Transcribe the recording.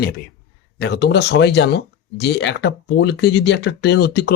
নেবে। দেখো, তোমরা সবাই জানো যে একটা পোলকে যদি একটা ট্রেন অতিক্রম